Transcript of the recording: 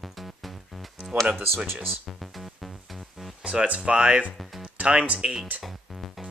one of the switches. So that's 5 times 8.